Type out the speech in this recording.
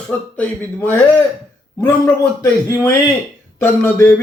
সত্যই বিদ্মহে ব্রহ্মপুত্রই ধীমহি তন্ন দেবী।